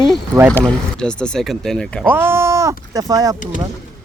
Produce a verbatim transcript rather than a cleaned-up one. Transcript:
Vitamin. Just a second denir kardeşim. Aa, ilk defa yaptım lan.